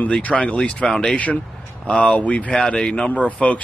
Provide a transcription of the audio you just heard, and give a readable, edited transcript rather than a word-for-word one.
The Triangle East Foundation. We've had a number of folks.